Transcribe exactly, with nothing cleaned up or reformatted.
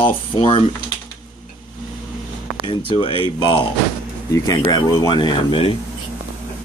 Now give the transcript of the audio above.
Form into a ball. You can't grab it with one hand, Minnie.